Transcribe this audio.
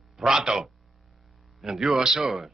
Pronto. And you also,